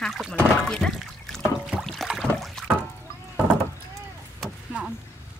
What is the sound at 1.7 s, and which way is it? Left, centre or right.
Boat, centre.